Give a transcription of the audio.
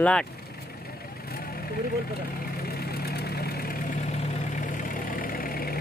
लाट।